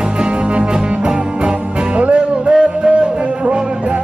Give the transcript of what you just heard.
A little, little, little, little rolling.